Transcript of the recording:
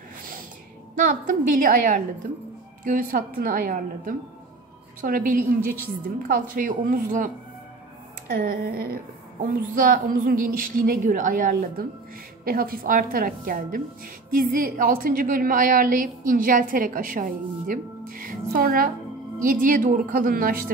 Ne yaptım? Beli ayarladım. Göğüs hattını ayarladım. Sonra beli ince çizdim. Kalçayı omuzun genişliğine göre ayarladım. Ve hafif artarak geldim. Dizi 6. bölümü ayarlayıp incelterek aşağıya indim. Sonra 7'ye doğru kalınlaştırdım.